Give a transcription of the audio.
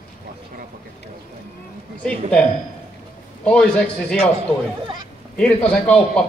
Sitten toiseksi sijoittui Virtasen kauppa.